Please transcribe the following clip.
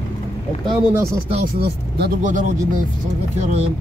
Вот там у нас остался, на другой дороге мы фотографируем.